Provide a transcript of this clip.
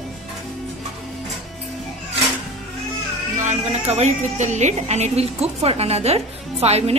Now I'm going to cover it with the lid and it will cook for another 5 minutes.